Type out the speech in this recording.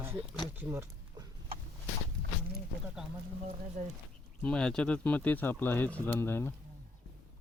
मच्छीमार. मग ह्याच्यातच मग तेच आपला हेच धंदा आहे ना.